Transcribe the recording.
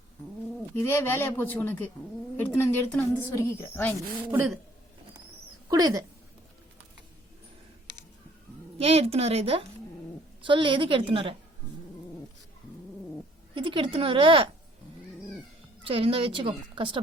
இதே வேலையா போச்சு உனக்கு. எடுத்துன்னு வந்து எடுத்துன்னு வந்து சொருகிக்கிற. வாங்க, குடுது குடு. இது ஏன் எடுத்துன்னு வர? இதை சொல்லு, எதுக்கு எடுத்துன்னு வர? எதுக்கு எடுத்துன்னு வர? சரி, இந்த வச்சுக்கோ. கஷ்டம்.